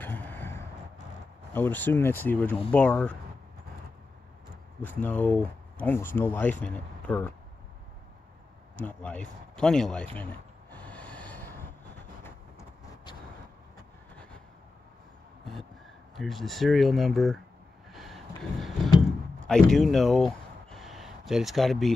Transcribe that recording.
I would assume that's the original bar with no, almost no life in it, or not life, plenty of life in it. But here's the serial number. I do know that it's got to be